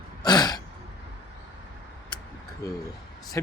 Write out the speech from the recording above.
그.